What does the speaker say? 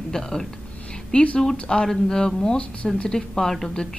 the earth. These roots are in the most sensitive part of the